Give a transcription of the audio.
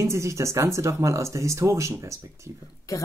Sehen Sie sich das Ganze doch mal aus der historischen Perspektive.